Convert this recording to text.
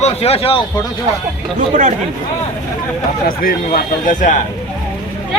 Shiva Shiva photo Shiva.